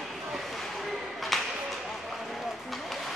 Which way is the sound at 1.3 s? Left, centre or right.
Centre.